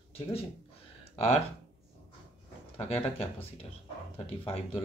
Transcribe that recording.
ঠিক আছে? আর থাকে একটা ক্যাপাসিটার, 35 ধরলাম।